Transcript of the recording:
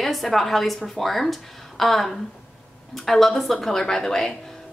About how these performed. I love this lip color, by the way.